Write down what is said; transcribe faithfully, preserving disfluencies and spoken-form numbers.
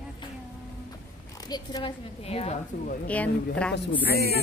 네, 들어가시면 돼요. Entrance.